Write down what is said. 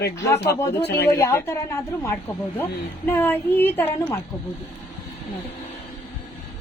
ಹಾಕೋಬಹುದು ನೀವು, ಯಾವ ತರನಾದ್ರೂ ಮಾಡ್ಕೋಬಹುದು. ಈ ತರಾನು ಮಾಡ್ಕೋಬಹುದು ನೋಡಿ.